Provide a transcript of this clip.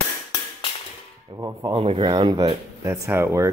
It won't fall on the ground, but that's how it works.